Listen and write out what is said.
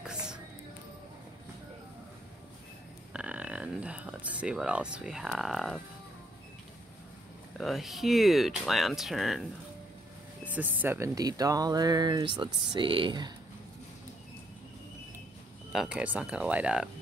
And let's see what else we have. A huge lantern. This is $70. Let's see. Okay, it's not gonna light up.